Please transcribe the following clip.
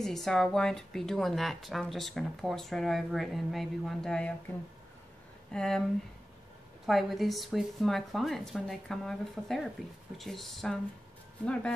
So I won't be doing that. I'm just going to pour straight over it, and maybe one day I can play with this with my clients when they come over for therapy, which is not a bad